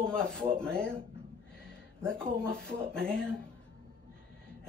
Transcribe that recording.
Of my foot, man. Let go of my foot, man.